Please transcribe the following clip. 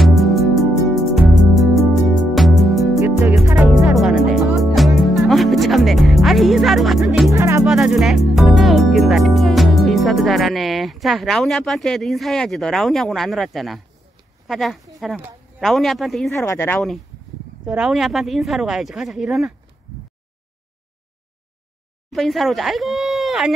저기 사랑 인사로 가는데. 참네. 아니 인사로 가는데 인사를 안 받아주네. 아, 웃긴다. 인사도 잘하네. 자, 라온이 아빠한테도 인사해야지. 너 라온이하고는 안 놀았잖아. 가자, 사랑. 라온이 아빠한테 인사로 가자. 라온이. 저 라온이 아빠한테 인사로 가야지. 가자, 일어나. 아빠 인사로 오자. 아이고, 안녕.